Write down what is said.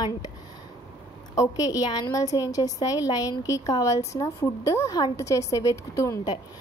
Hunt. Okay, ఈ animals ఏం చేస్తాయి? లయన్కి కావాల్సిన ఫుడ్ హంట్ చేస్తాయి, వెతుకుతూ ఉంటాయి.